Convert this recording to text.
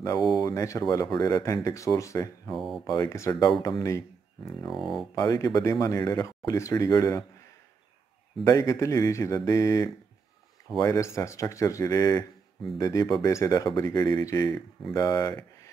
دغو نیچر والا خو ډېر authentic source دی او په هغې کې څه doubt هم نه وي. نو په هغې کې به دې باندې ډېره ښکلې study کړې ده. دا یې کتلي دي چې د دې وایرس دا structure چې دی، د دې په base یې دا خبرې کړې دي چې دا.